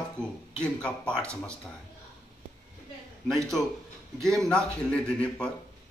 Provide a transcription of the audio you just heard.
को गेम का पार्ट समझता है, नहीं तो गेम ना खेलने देने पर।